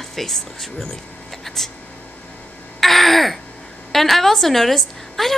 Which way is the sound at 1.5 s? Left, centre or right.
Centre.